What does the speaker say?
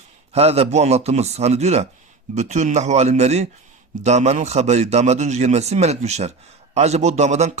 Hâzâ bu anlattığımız hani diyor ya bütün nahvu alimleri damenin haberi dameden önce gelmesi men etmişler. Acaba o dameden